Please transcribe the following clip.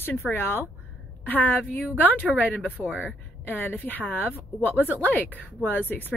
Question for y'all. Have you gone to a write-in before? And if you have, what was it like? Was the experience